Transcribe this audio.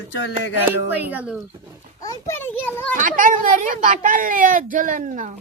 চলে গেল। পড়ে গেল। সাঁতার মেরে বাটার ঝোলেন না।